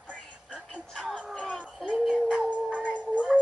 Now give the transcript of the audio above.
Look at y'all. Ooh.